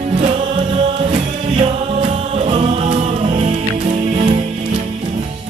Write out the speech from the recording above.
届くように。